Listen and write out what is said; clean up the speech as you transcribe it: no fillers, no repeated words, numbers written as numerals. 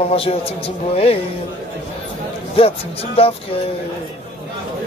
מה שהצמצום בוער, זה הצמצום דווקא.